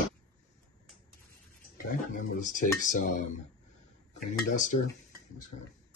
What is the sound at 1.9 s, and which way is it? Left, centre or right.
Speech, left.